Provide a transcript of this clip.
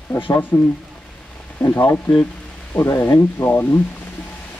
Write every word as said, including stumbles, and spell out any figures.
Erschossen, enthauptet oder erhängt worden.